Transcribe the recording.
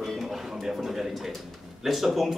Bevölkerung auch immer mehr von der Realität. Letzter Punkt.